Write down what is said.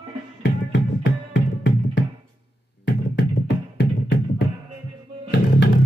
(no speech)